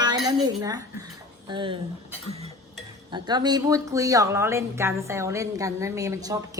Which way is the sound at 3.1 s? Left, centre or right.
Centre.